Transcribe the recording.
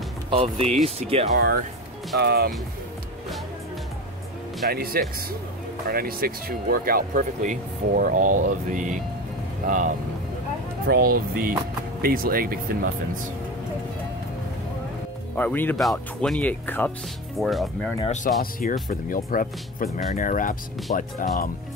Of these to get our 96. Our 96 to work out perfectly for all of the basil egg McThin muffins. All right, we need about 28 cups of marinara sauce here for the meal prep for the marinara wraps, but